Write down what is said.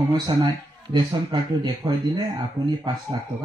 সমস্যা নাই, ৰেচন কাৰ্ডটো দেখুৱাই দিলে আপুনি 5 লাখ টকা।